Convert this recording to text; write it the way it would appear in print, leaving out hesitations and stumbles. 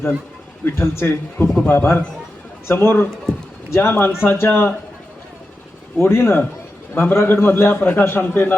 विठ्ठलचे खूप खूप आभार. समोर ज्या माणसाच्या ओढीनं भामरागडमधल्या प्रकाश आमटेंना.